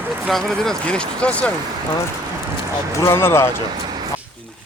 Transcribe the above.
Etrafını biraz geniş tutarsan vurarlar ağaca.